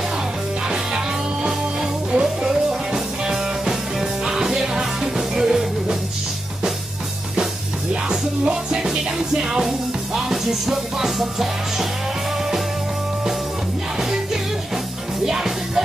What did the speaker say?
Not alone. I hear asking much. I said, Lord, take me downtown. I'm just looking for some touch. Nothing good, nothing.